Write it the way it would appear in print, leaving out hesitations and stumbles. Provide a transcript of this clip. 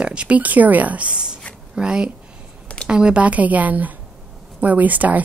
Be curious, right? And we're back again where we started.